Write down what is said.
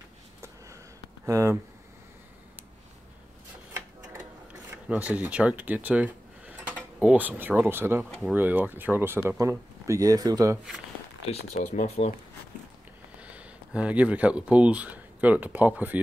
Nice easy choke to get to. Awesome throttle setup. I really like the throttle setup on it. Big air filter, decent sized muffler. Give it a couple of pulls. Got it to pop a few.